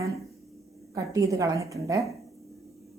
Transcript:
ഞാൻ കട്ട് ചെയ്ത് കളഞ്ഞിട്ടുണ്ട്.